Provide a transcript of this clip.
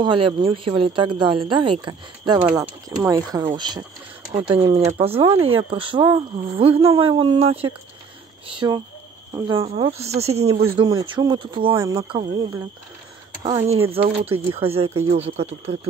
Обнюхивали и так далее. Да, Рейка? Давай лапки, мои хорошие. Вот они меня позвали, я пришла, выгнала его нафиг. Все. Да. А вот соседи, небось, думали, что мы тут лаем, на кого, блин. А они, говорит, зовут, иди, хозяйка ежика тут припер.